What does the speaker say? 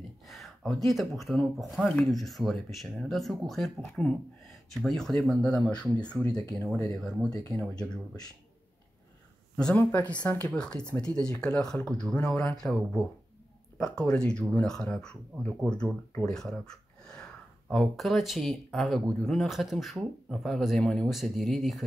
او دې ته پښتنو پخوا ویلو چې سوری پې شوی. نو دا څوک خیر پښتون چې به یې خدای بنده دا ماشوم دې سوري ته کېنولی دی، غرمو ته کېنوه، جګ جوړ به شي. نو زموږ پاکستان کې بدقسمتي ده چې کله خلکو جوړونه وران کړه، اوبو پقه ورځ یې جوړونه خراب شو او د کور جوړ ټول یې خراب شو. او کله چې هغه ګودرونه ختم شو، نو په هغه ځای باندې اوس دیرې دي.